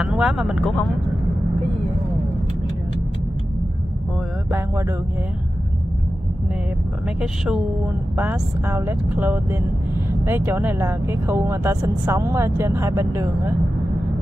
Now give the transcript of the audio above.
Mạnh quá mà mình cũng không. Cái gì vậy? Ôi ơi, ban qua đường vậy á. Nè, mấy cái shoe, Bass Outlet Clothing. Mấy chỗ này là cái khu mà ta sinh sống ở trên hai bên đường á.